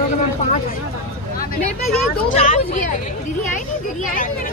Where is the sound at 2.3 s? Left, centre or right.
Left.